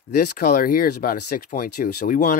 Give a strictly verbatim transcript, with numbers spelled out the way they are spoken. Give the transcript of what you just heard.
This color here is about a six point two. So we want